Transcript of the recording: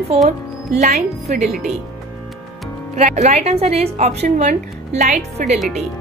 4. Line fidelity. Right answer is option 1, light fidelity.